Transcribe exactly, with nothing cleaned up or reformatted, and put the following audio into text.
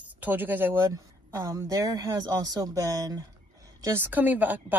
Told you guys I would. Um, there has also been just coming back, back.